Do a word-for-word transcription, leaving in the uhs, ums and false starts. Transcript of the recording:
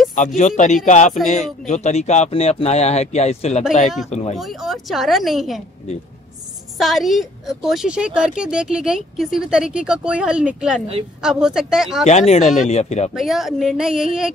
अब जो तरीका आपने जो तरीका आपने अपनाया है, क्या इससे लगता है कि सुनवाई? कोई और चारा नहीं है। जी। सारी कोशिशें करके देख ली गई, किसी भी तरीके का कोई हल निकला नहीं। अब हो सकता है क्या निर्णय ले लिया फिर आप? भैया निर्णय यही है।